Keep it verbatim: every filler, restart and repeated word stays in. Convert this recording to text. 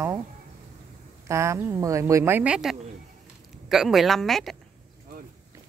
Tám, mười, mười mấy mét đấy. Cỡ mười lăm mét đấy.